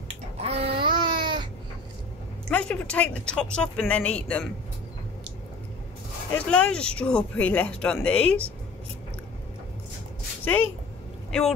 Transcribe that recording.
Most people take the tops off and then eat them. There's loads of strawberry left on these. See? They're all